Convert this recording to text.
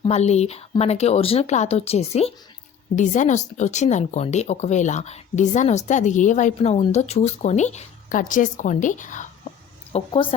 మళ్ళీ మనకి original cloth వచ్చేసి డిజైన్ వచ్చింది అనుకోండి, ఒకవేళ డిజైన్ వస్తే అది ఏ వైపున ఉందో చూసుకొని కట్ చేసుకోండి. ఒక్కోసారి.